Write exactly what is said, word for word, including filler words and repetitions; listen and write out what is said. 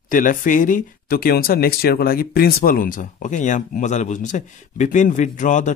त्यसलाई फेरि त्यो के हुन्छ, नेक्स्ट इयरको लागि प्रिन्सिपल हुन्छ। ओके, यहाँ मजाले बुझ्नुहोस् है। Bipin withdraw the.